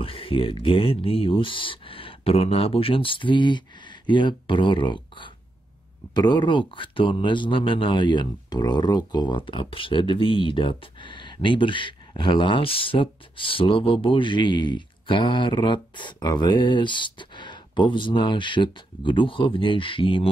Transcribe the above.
Je génius pro náboženství, je prorok. Prorok to neznamená jen prorokovat a předvídat, nýbrž hlásat slovo Boží, kárat a vést, povznášet k duchovnějšímu.